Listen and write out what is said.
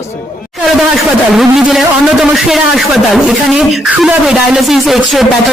সারদা হাসপাতাল হুগলি জেলার অন্যতম সেরা হাসপাতাল। এখানে সুলভে dialysis, X-ray.